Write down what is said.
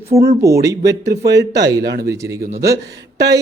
Full body vitrified ടൈലാണ് വിരിച്ചിരിക്കുന്നത്.